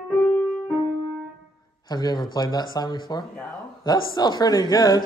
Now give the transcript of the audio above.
Have you ever played that song before? No. That's still pretty good.